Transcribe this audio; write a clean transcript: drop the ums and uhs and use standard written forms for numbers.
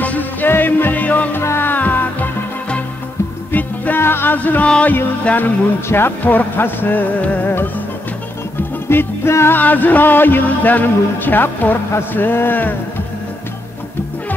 Siz ey millionlar, bitta Azroildan muncha qo'rqasiz, bitta Azroildan muncha qo'rqasiz.